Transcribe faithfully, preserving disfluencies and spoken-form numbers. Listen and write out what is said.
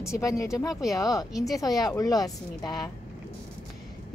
집안일 좀 하고요. 인제서야 올라왔습니다.